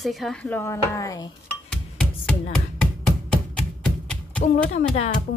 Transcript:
สิคะรออะไร บิสมิลลาห์ ปรุงรสธรรมดาปรุง